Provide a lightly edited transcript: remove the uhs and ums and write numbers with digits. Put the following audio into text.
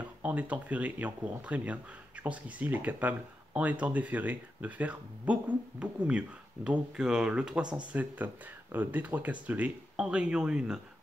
En étant ferré et en courant très bien. Je pense qu'ici, il est capable, en étant déféré, de faire beaucoup, beaucoup mieux. Donc le 307 des Trois Castelets en réunion 1.